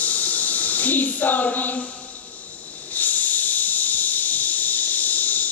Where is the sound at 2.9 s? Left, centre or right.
Left.